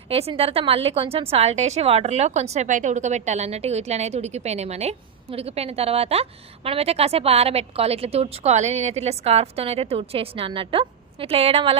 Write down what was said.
వేసిన తర్వాత మళ్ళీ కొంచెం సాల్ట్ వేసి వాటర్లో కొంచెంసేపు అయితే ఉడకబెట్టాలి అన్నట్టు. ఇట్లనైతే ఉడికిపోయినాయి. మనకి ఉడికిపోయిన తర్వాత మనమైతే కాసేపు ఆరబెట్టుకోవాలి, ఇట్లా తుడుచుకోవాలి. నేనైతే ఇట్లా స్కార్ఫ్తోనైతే తుడిచేసిన అన్నట్టు. ఇట్లా వేయడం వల్ల.